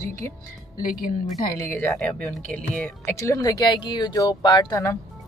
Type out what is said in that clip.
जी की, लेकिन मिठाई लेके जा रहे हैं अभी उनके लिए। एक्चुअली उनका क्या है कि जो पार्ट था ना।